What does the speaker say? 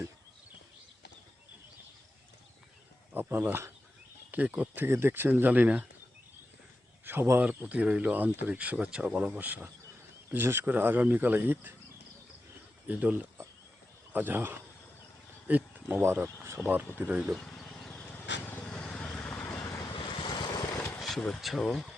আপনারা কে কোত্থেকে দেখছেন জানি না, সবার প্রতি রইল আন্তরিক শুভেচ্ছা ভালোবাসা। বিশেষ করে আগামীকাল ঈদ, ঈদুল আজহা, ঈদ মোবারক সবার প্রতি রইল শুভেচ্ছা ও।